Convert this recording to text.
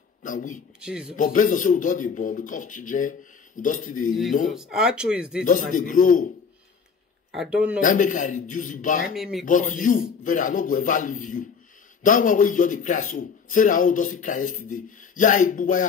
Na we. Jesus. But based on say we don dey born because of children, we don still dey, you know. Jesus. How true is this? Don still dey grow. I don't know. That make I reduce the bar. But you, Vera, I no go ever leave you. That one wey you just dey cry so, Sarah own don still cry yesterday. Ya igbu wa ya.